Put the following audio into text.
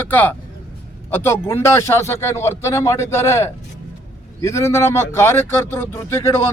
ಅಥವಾ ಗುಂಡಾ ಶಾಸಕ ಏನು ವರ್ತನೆ ಮಾಡಿದ್ದಾರೆ, ಇದರಿಂದ ನಮ್ಮ ಕಾರ್ಯಕರ್ತರು ಧೃತಿಗೆಡುವ.